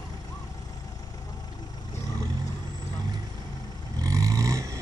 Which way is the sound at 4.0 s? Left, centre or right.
Right.